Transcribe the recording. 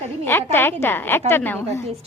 একটা একটা একটা নাও।